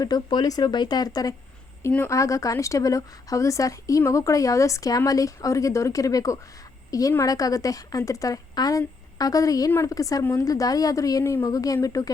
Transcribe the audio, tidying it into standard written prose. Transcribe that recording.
ಬಿಟ್ಟು ಪೊಲೀಸರು ಬೈತಾ ಇರ್ತಾರೆ. ಇನ್ನು ಆಗ ಕಾನ್ಸ್ಟೇಬಲು, ಹೌದು ಸರ್, ಈ ಮಗು ಕೂಡ ಯಾವುದೋ ಸ್ಕ್ಯಾಮಲ್ಲಿ ಅವರಿಗೆ ದೊರಕಿರಬೇಕು, ಏನು ಮಾಡೋಕ್ಕಾಗತ್ತೆ ಅಂತಿರ್ತಾರೆ. ಆನಂದ್, ಹಾಗಾದರೆ ಏನು ಮಾಡಬೇಕು ಸರ್, ಮೊದಲು ದಾರಿ ಆದರೂ ಏನು ಈ ಮಗುಗೆ ಅಂದ್ಬಿಟ್ಟು.